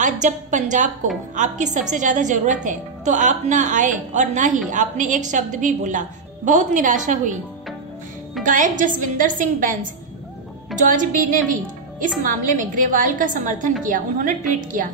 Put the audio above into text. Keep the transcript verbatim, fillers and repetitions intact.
आज जब पंजाब को आपकी सबसे ज्यादा जरूरत है तो आप ना आए और ना ही आपने एक शब्द भी बोला। बहुत निराशा हुई। गायक जसविंदर सिंह बैंस जॉर्ज बी ने भी इस मामले में ग्रेवाल का समर्थन किया। उन्होंने ट्वीट किया।